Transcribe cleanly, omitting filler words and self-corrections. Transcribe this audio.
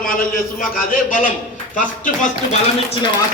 మాలలు చేస్తున్నారు. మాకు అదే బలం. ఫస్ట్ బలం ఇచ్చిన.